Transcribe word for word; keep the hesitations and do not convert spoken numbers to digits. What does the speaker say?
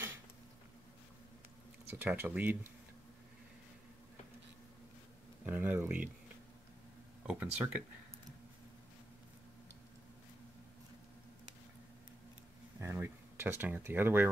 Let's attach a lead and another lead. Open circuit. And we're testing it the other way